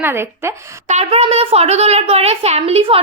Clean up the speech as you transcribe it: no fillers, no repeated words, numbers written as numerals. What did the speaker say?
না দেখতে। তারপর আমাদের ফটো তোলার পরে ফ্যামিলি।